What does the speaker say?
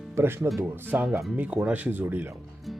प्रश्न 2, सांगा मी कोणाशी जोडी लावू?